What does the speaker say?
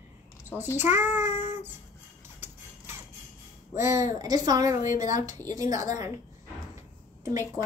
Saucy sauce. Whoa, I just found a way without using the other hand to make one.